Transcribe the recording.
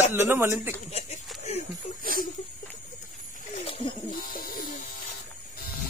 Tatlo na malintik.